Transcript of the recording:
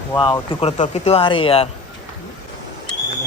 Wow, तिकडं तर किती भारी आहे यार.